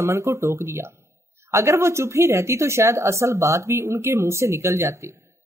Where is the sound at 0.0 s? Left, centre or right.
Right.